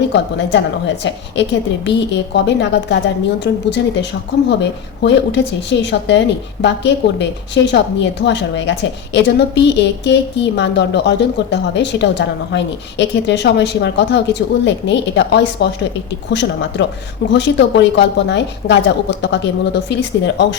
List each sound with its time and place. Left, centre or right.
0.1 s a woman's voice: left
5.0 s a woman's voice: left